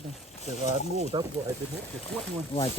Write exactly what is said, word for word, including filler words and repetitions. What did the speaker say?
แต่ว่านู่นถ้าปล่อยไปพบจะปวดมัน ว่า